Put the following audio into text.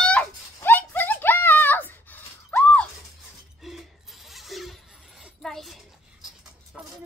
Pink for the girls! Oh! Right.